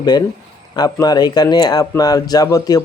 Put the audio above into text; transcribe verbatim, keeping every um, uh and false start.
আপনার এখানে আপনার যাবতীয়।